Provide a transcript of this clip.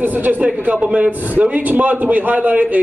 This will just take a couple minutes. So each month we highlight a